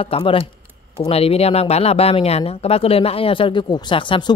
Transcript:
Cắm vào đây. Cục này thì bên em đang bán là 30.000 nhá. Các bác cứ lên mã nha, cho cái cục sạc Samsung.